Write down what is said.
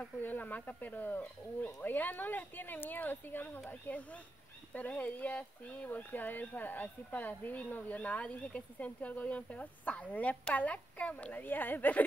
Sacudió la hamaca, pero ella no les tiene miedo, sigamos aquí eso. Pero ese día sí volteó a ver así para arriba y no vio nada. Dice que sí sintió algo bien feo. Sale para la cama la vieja.